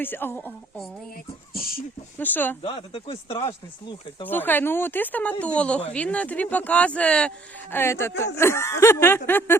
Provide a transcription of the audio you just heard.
О, о, о. Ну що? Да, ты такой страшный, слухай, товарищ. Слухай, ну ти стоматолог, він тобі показує этот. Осмотр.